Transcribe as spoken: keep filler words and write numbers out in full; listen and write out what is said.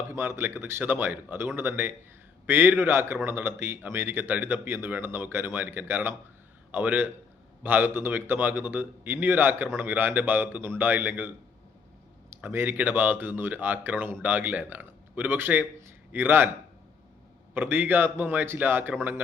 അഭിമാനത്തിലൊക്കെ ക്ഷതമായിരുന്നു. അതുകൊണ്ട് തന്നെ പേരിനൊരു ആക്രമണം നടത്തി അമേരിക്ക തടിതപ്പി എന്ന് വേണം നമുക്ക് അനുമാനിക്കാൻ. കാരണം അവർ ഭാഗത്തുനിന്ന് വ്യക്തമാക്കുന്നത് ഇനിയൊരു ആക്രമണം ഇറാന്റെ ഭാഗത്തു നിന്നുണ്ടായില്ലെങ്കിൽ അമേരിക്കയുടെ ഭാഗത്തു നിന്ന് ഒരു ആക്രമണം ഉണ്ടാകില്ല എന്നാണ്. ഒരുപക്ഷെ ഇറാൻ പ്രതീകാത്മകമായ ചില ആക്രമണങ്ങൾ.